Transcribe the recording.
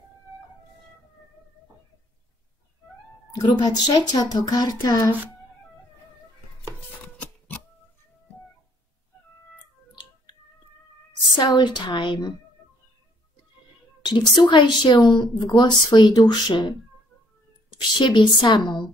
Grupa trzecia to karta Soul Time, czyli wsłuchaj się w głos swojej duszy, w siebie samą.